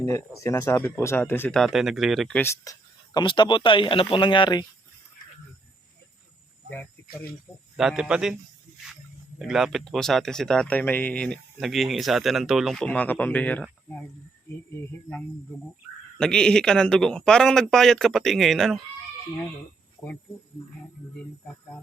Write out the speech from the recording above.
Sinasabi po sa atin si tatay nagre-request. Kamusta po, tay? Ano pong nangyari? Dati pa rin po. Dati pa din. Naglapit po sa atin si tatay, may naghihingi sa atin ng tulong po, mga kapambihira. Nag-iihi ng dugo. Nag-iihi ka ng dugo. Parang nagpayat ka pati ngayon, ano? Nga, kuwan po, hindi nakaka.